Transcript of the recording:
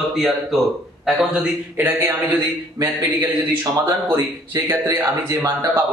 73। এখন যদি এটাকে আমি যদি ম্যাথমেটিক্যালি যদি সমাধান করি, সেই ক্ষেত্রে আমি যে মানটা পাবো।